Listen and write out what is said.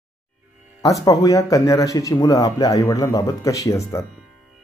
आज पाहूया कन्या राशीची मुलं आपल्या आईवडिलांबाबत कशी असतात.